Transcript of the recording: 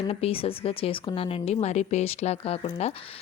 పీసెస్గా చేసుకున్నానండి, మరీ పేస్ట్లా కాకుండా.